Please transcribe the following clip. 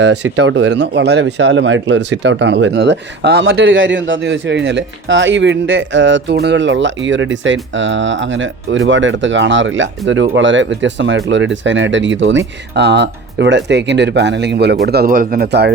Sit out വരുന്നു. വളരെ വിശാലമായിട്ടുള്ള ഒരു സിറ്റ് ഔട്ടാണ് വരുന്നത്. മറ്റൊരു കാര്യം എന്താണെന്ന് ചോദിച്ചു കഴിഞ്ഞാൽ ഈ വീടിന്റെ തൂണുകളിലുള്ള ഈ ഒരു ഡിസൈൻ അങ്ങനെ ഒരുപാടിടത്ത് കാണാറില്ല. ഇതൊരു വളരെ വ്യത്യസ്തമായിട്ടുള്ളൊരു ഡിസൈനായിട്ട് എനിക്ക് തോന്നി. ഇവിടെ തേക്കിന്റെ ഒരു പാനലിംഗ് പോലെ കൊടുത്തു. അതുപോലെ തന്നെ താഴെ.